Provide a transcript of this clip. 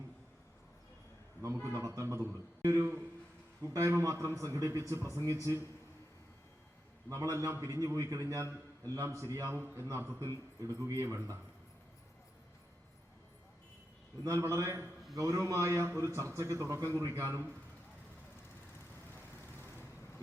നമുക്ക് നടത്തേണ്ടതുണ്ട്. ഒരു കൂട്ടായ്മ മാത്രം സംഘടിപ്പിച്ച് പ്രസംഗിച്ച് നമ്മളെല്ലാം പിരിഞ്ഞു പോയി കഴിഞ്ഞാൽ എല്ലാം ശരിയാവും എന്ന അർത്ഥത്തിൽ എടുക്കുകയേ വേണ്ട. എന്നാൽ വളരെ ഗൗരവമായ ഒരു ചർച്ചയ്ക്ക് തുടക്കം കുറിക്കാനും.